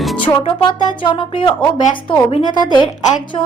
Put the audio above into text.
ছোট পর্দার জনপ্রিয় ও ব্যস্ত অভিনেতাদের একজন।